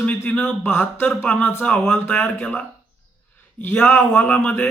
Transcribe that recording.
समितीनं 72 पानाचा अहवाल तयार केला. या अहवालामध्ये.